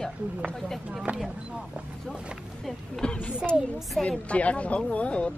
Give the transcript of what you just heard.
Same, same. ជាអត់ហង។